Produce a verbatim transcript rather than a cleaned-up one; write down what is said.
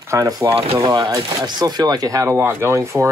Kind of flopped, although I, I still feel like it had a lot going for it.